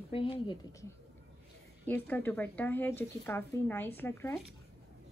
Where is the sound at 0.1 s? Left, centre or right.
Centre.